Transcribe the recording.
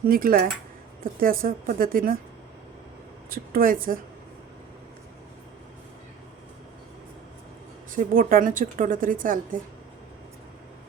निघला आहे, तर ते असं पद्धतीनं चिकटवायचं. असे बोटानं चिकटवलं तरी चालते.